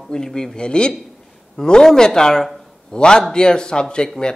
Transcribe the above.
Will be valid no matter what their subject matter.